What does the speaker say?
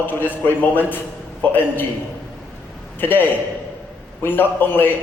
To this great moment for ENGEE. Today, we not only